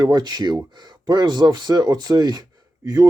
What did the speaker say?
Перш за все, оцей.